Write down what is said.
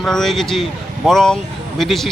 আমরা রয়ে গেছি, বরং বিদেশি।